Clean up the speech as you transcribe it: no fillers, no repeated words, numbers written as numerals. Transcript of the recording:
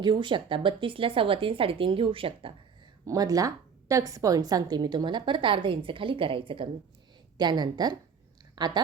घेऊ शकता. 32ला 3.25, 3.5 घेऊ शकता. मधला टक्स पॉईंट सांगते मी तुम्हाला. परत अर्धा इंच खाली करायचं कमी. त्यानंतर आता.